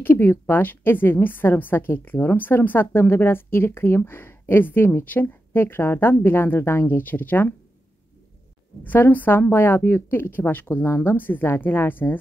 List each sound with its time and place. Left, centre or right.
0.0 s a woman's voice: left
8.8 s a woman's voice: left